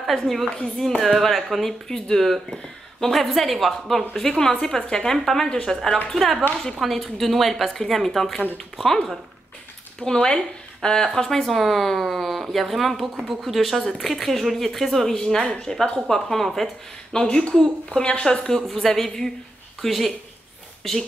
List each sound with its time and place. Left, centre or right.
0.0 s a woman's voice: centre
6.1 s a woman's voice: centre
10.0 s a woman's voice: centre
18.7 s speech: centre